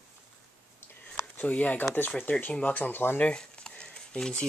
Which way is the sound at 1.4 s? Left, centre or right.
Left.